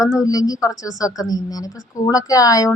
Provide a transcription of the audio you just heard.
ഒന്നും ഇല്ലെങ്കിൽ കുറച്ച് ദിവസമൊക്കെ നിന്നേനെ. ഇപ്പോൾ സ്കൂളൊക്കെ ആയതുകൊണ്ട്.